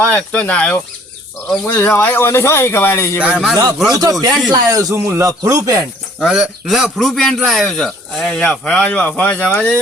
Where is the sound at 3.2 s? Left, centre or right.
Centre.